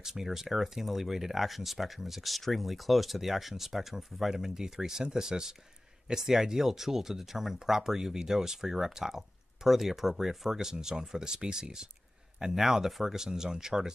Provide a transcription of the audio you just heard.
Meter's erythemally weighted action spectrum is extremely close to the action spectrum for vitamin D3 synthesis, it's the ideal tool to determine proper UV dose for your reptile, per the appropriate Ferguson zone for the species. And now the Ferguson zone chart is